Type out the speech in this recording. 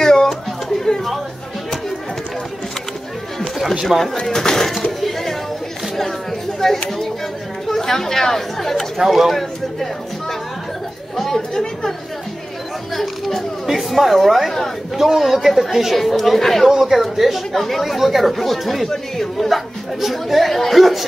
잠시만. Countdown. Count well. Big smile, alright? Don't look at the dishes, okay? Don't look at the dish, and please look at her. 그리고 둘이 딱 줄 때, 그렇지.